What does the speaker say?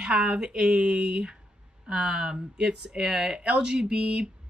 Have a, it's a LGB.